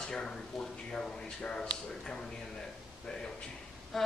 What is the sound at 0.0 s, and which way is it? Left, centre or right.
A woman's voice, centre.